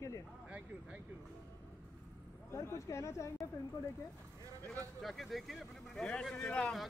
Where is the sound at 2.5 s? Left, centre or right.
Left.